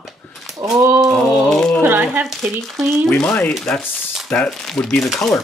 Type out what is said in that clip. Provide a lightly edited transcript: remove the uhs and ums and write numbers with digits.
Oh, could I have Kitty Queen? We might. That would be the color.